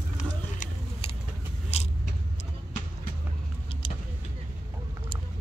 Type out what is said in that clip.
(no speech)